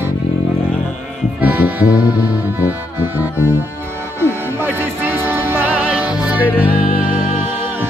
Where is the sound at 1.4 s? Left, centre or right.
Centre.